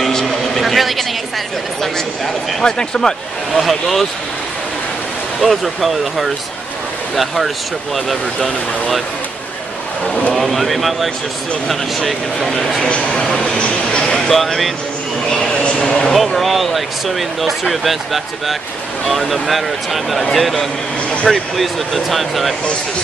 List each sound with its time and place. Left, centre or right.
0.0 s a sound: centre
2.6 s speech: centre
3.5 s speech: centre
5.4 s speech: centre
10.3 s speech: centre
12.9 s speech: centre
14.1 s speech: centre
15.5 s speech: left
16.1 s speech: centre